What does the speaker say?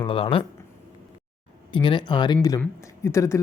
ഉള്ളതാണ്. ഇങ്ങനെ ആരെങ്കിലും ഇത്തരത്തിൽ.